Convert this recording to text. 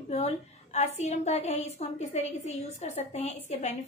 आज सीरम का क्या है, इसको हम किस तरीके से यूज़ कर सकते हैं, इसके बेनिफिट।